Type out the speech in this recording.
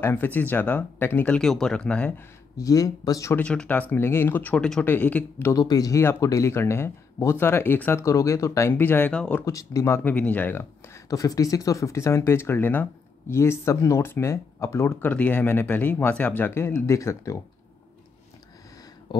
Emphasis ज़्यादा technical के ऊपर रखना है। ये बस छोटे छोटे टास्क मिलेंगे, इनको छोटे छोटे एक एक दो दो पेज ही आपको डेली करने हैं। बहुत सारा एक साथ करोगे तो टाइम भी जाएगा और कुछ दिमाग में भी नहीं जाएगा। तो 56 और 57 पेज कर लेना। ये सब नोट्स में अपलोड कर दिए हैं मैंने पहले ही, वहाँ से आप जाके देख सकते हो।